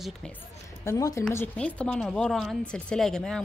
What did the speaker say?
Math. مجموعة ال Magic Math طبعا عبارة عن سلسلة يا جماعة.